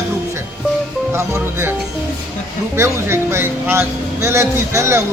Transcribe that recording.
Group છે. આ અમારું જે ગ્રુપ એવું છે કે ભાઈ, આ પહેલેથી છેલ્લે.